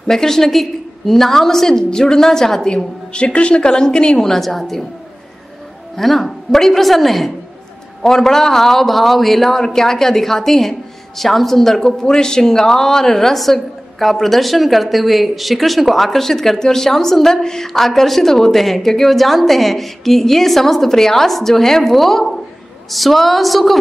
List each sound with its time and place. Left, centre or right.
0.0 s a man's voice: centre
4.3 s a man's voice: centre
5.9 s a woman's voice: centre